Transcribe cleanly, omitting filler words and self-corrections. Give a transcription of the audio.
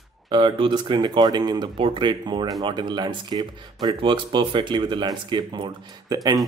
do the screen recording in the portrait mode and not in the landscape, but it works perfectly with the landscape mode. The